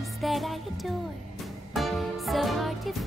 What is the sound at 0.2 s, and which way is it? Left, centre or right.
Music, centre.